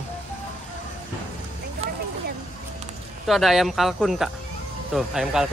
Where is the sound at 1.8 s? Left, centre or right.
Centre.